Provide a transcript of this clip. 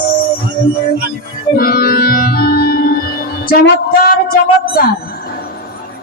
চমৎকার চমৎকার।